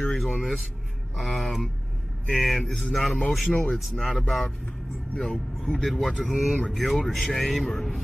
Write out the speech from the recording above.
Series on this. And this is not emotional. It's not about, you know, who did what to whom or guilt or shame or